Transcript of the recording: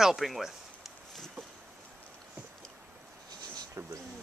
Helping with.